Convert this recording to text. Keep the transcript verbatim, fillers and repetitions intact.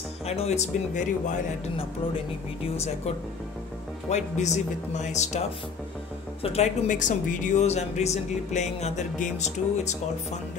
I know it's been very while I didn't upload any videos. I got quite busy with my stuff. So try to make some videos. I'm recently playing other games too. It's called Fun.